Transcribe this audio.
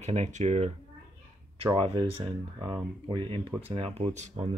Connect your drivers and all your inputs and outputs on the